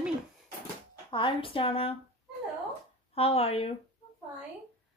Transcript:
Me. Hi, Christiana. Hello. How are you? I'm fine.